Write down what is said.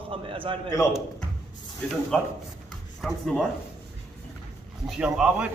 Am seinem Genau. Wir sind dran. Ganz normal. Sind hier am Arbeiten.